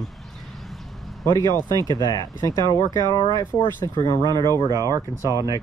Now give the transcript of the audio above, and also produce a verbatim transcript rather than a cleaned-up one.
What do y'all think of that? You think that'll work out all right for us? I think we're gonna run it over to Arkansas next.